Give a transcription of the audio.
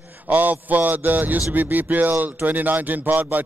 Of the UCB BPL 2019 powered by